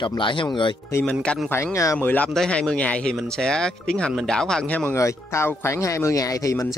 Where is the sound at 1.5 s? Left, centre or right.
Left.